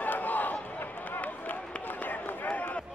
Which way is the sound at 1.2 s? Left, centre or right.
Left.